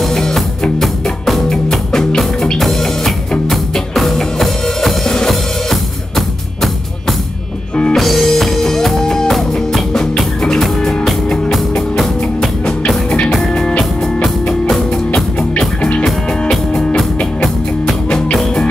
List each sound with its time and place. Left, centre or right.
0.0 s music: centre
3.9 s music: centre
15.8 s music: left